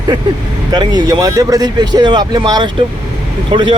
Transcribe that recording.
कारण की मध्य प्रदेशपेक्षा आपले महाराष्ट्र थोडेसे.